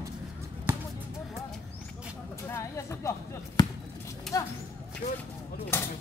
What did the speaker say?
Nah, iya, shoot kok. Shoot. Nah. Shoot. Aduh.